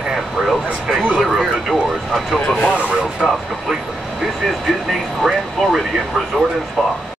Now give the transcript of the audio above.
Handrails and stay clear of the doors until the monorail stops completely. This is Disney's Grand Floridian Resort and Spa.